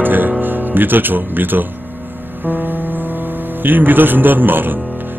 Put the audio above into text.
믿어줘, 믿어. 이 믿어준다는 말은